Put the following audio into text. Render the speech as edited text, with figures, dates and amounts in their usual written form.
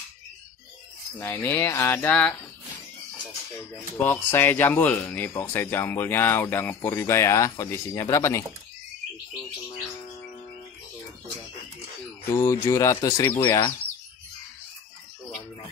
Nah, ini ada poksai jambul. Nih poksai jambulnya udah ngepur juga ya. Kondisinya berapa nih? Itu kena 700.000. 700.000 ya.